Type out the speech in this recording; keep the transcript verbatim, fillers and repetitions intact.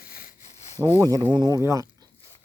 โอ้เห็ดหูหนูพี่น้อง